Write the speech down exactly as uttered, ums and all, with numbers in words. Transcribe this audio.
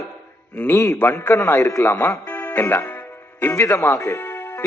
நீ வன்கண்ணனாயிருக்கலாமா என்றான். இவ்விதமாக.